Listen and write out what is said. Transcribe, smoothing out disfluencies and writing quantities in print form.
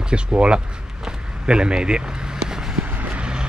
Vecchia scuola delle medie.